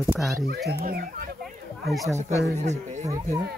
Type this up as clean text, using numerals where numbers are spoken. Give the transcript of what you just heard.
ផ្ការីចឹងណាហើយចឹងទៅនេះឃើញទេ។